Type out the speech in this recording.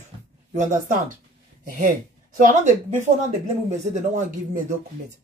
You understand? So I know before now they blame women say they don't want to give me a document.